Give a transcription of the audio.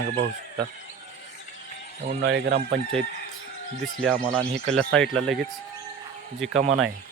पाहू शकता, उन्हाळे ग्रामपंचायत दिसली आम्हाला आणि इकडल्या साईडला लगेच जी कमान आहे.